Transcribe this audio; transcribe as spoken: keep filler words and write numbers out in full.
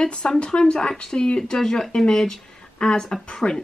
Sometimes it actually does your image as a print.